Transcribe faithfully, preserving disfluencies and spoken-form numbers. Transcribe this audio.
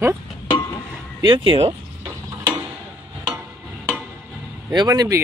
यो के हो? यो पनि।